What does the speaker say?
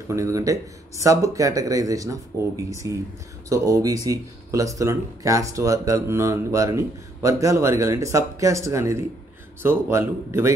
ఎందుకంటే sub categorization of OBC. So OBC కులస్తులను caste వర్గాలు ఉన్న వారిని వర్గాల వారిగా అంటే సబ్ క్యాస్ట్గా అనేది సో వాళ్ళు డివైడ్.